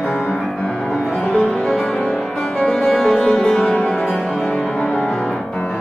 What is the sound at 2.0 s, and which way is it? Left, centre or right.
Music, centre.